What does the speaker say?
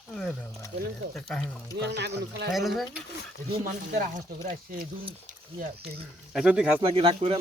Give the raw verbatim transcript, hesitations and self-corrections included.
এদু মানুষ তারা হস্ত করে আসছে, এদু ইয়া। আচ্ছা, তুই খাস নাকি রাগ করে?